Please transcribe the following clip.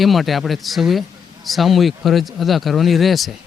એ માટે આપણે સૌએ સામૂહિક ફરજ અદા કરવાની રહેશે.